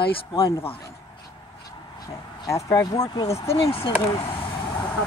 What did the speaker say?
Nice blend line. Okay. After I've worked with a thinning scissors a couple